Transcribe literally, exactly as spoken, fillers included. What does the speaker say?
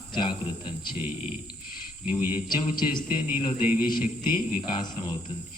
జాగృతం చేయి. నువ్వు యజ్ఞము చేస్తే నీలో దైవీ శక్తి వికాసం అవుతుంది.